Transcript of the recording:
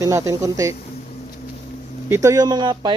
Natin konti. Ito yung mga pipe.